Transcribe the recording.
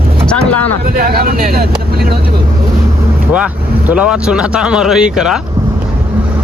चांगला आणा. वा, तुला वाचून आता आम्हाला करा.